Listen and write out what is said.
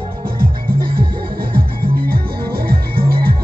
ना हो।